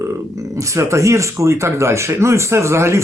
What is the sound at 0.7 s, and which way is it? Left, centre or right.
Speech, right.